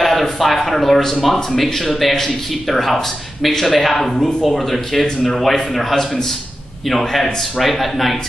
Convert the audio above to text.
Other $500 a month to make sure that they actually keep their house, make sure they have a roof over their kids and their wife and their husband's heads, right, at night.